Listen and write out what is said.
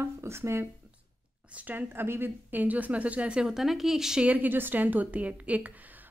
उसमें स्ट्रेंथ अभी भी एंजल्स मैसेज का ऐसे होता है ना कि एक शेर की जो स्ट्रेंथ होती है, एक।